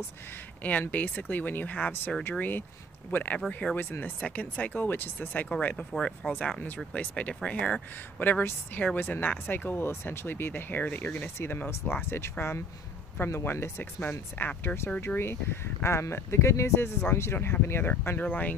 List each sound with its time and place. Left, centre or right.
0.7 s speech: left
6.2 s speech: centre
6.9 s speech: left
8.2 s speech: left
11.1 s speech: left
14.4 s speech: left
15.0 s speech: left
18.2 s speech: left